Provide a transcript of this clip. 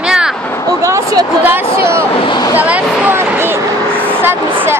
Ja ugasio telefon i sad mi se.